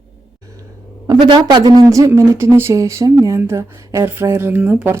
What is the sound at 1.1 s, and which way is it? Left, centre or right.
Speech, right.